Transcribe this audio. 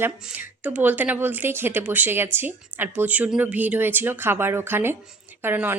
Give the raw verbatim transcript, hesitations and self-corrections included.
তো বলতে না বলতেই খেতে বসে গেছি। আর প্রচণ্ড ভিড় হয়েছিল খাবার ওখানে, কারণ।